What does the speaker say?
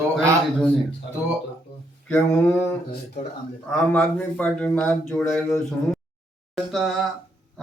કહી દીધું ને કે હું આમ આદમી પાર્ટીમાં જ જોડાયેલો છું. છતાં.